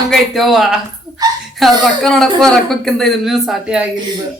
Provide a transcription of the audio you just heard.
ಹಂಗೈತೆ ಅವ್ವ. ರೊಕ್ಕ ನೋಡಪ್ಪ, ರೊಕ್ಕಕ್ಕಿಂತ ಇದು ಸಾಟಿ ಆಗಿಲ್ಲ ಇದು.